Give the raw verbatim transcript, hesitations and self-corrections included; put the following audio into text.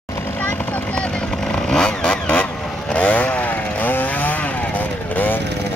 Thanks for observing.